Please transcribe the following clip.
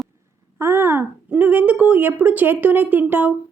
నువ్వెందుకు ఎప్పుడు చేత్తోనే తింటావు?